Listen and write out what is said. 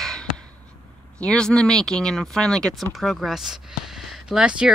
Years in the making, and I finally get some progress. Last year